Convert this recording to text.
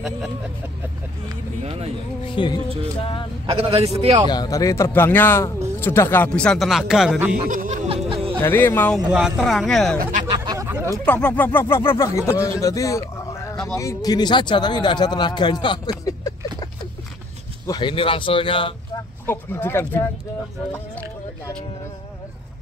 Gimana ya? Aku tak dari Setio. Ya, tadi terbangnya sudah kehabisan tenaga tadi. Jadi mau gua terang ya. Plok plok plok plok plok plok plok gitu. Jadi gini saja tapi tidak ada tenaganya. Wah, ini rangselnya pendidikan.